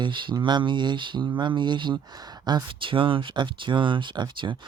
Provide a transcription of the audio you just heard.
Jesień, mamy jesień, mamy jesień, a wciąż, a wciąż, a wciąż.